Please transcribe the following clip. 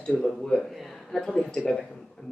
To do a lot of work. Yeah. And I probably have to go back and